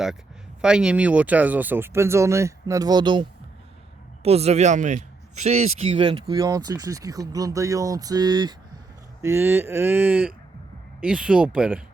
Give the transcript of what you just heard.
Tak, fajnie, miło czas został spędzony nad wodą. Pozdrawiamy wszystkich wędkujących, wszystkich oglądających i super.